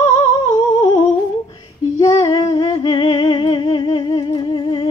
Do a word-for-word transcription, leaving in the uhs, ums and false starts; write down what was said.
Yeah.